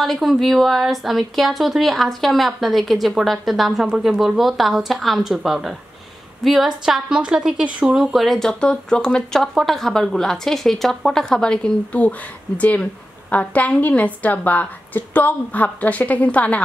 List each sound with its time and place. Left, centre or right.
0.0 s speech: centre
3.8 s a woman's voice: centre